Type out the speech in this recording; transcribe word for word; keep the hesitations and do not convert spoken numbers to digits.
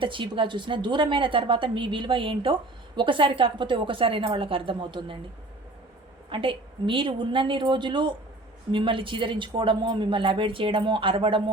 చీప్గా చూసినా దూరమైన తర్వాత మీ విలువ ఏంటో ఒకసారి కాకపోతే ఒకసారైనా వాళ్ళకి అర్థమవుతుందండి. అంటే మీరు ఉన్నన్ని రోజులు మిమ్మల్ని చీదరించుకోవడమో, మిమ్మల్ని అవాయిడ్ చేయడమో, అరవడమో.